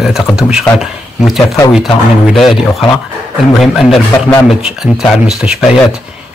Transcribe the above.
تقدم إشغال متفاوتة من ولاية لأخرى. المهم أن البرنامج نتاع المستشفيات.